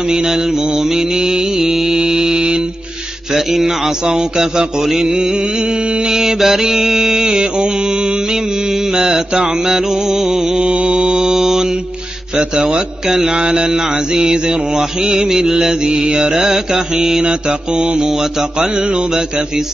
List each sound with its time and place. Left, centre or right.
0.1 s mantra: centre
3.3 s mantra: centre
12.5 s mantra: right
17.2 s mantra: right
17.9 s mantra: centre
18.6 s mantra: right